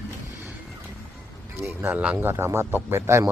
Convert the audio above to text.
นี่ด้านหลังก็สามารถตกเบ็ดได้หมด